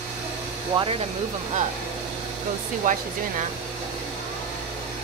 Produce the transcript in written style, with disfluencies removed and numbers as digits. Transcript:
Water to move them up. Go see why she's doing that.